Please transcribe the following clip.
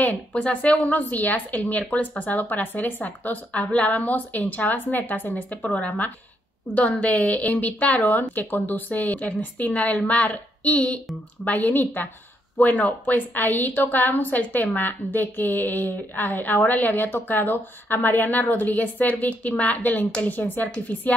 Bien, pues hace unos días, el miércoles pasado para ser exactos, hablábamos en Chavas Netas, en este programa, donde invitaron, que conduce Ernestina del Mar y Ballenita. Bueno, pues ahí tocábamos el tema de que ahora le había tocado a Mariana Rodríguez ser víctima de la inteligencia artificial.